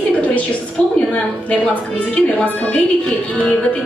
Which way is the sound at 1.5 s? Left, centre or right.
Left.